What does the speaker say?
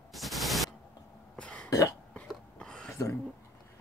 Sorry.